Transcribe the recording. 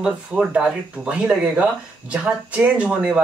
Number 4 direct वहीं लगेगा जहां चेंज होने वाला।